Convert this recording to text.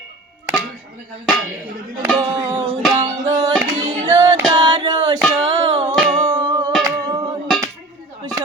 গৌরাঙ্গ দিল দর্শন।